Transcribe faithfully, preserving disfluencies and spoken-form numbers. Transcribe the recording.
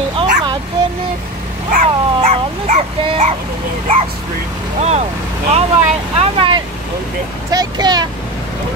Oh my goodness. Oh, look at that. I'm gonna walk up the street. Oh, all right, all right. Okay. Take care.